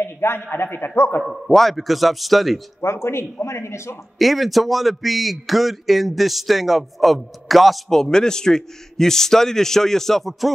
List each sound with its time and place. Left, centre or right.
0.0 s a man's voice: left
1.2 s a man's voice: centre
2.8 s speech: left
4.2 s a man's voice: centre
8.0 s a man's voice: centre